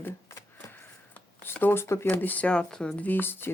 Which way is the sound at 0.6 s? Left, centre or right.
Left.